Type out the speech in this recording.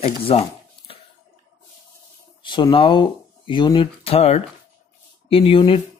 Exam. So now unit third. In unit